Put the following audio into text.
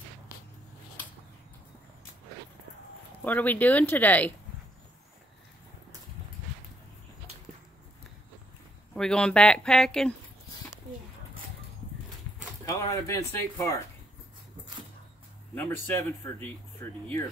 What are we doing today? Are we going backpacking? Yeah. Colorado Bend State Park. Number 7 for the year.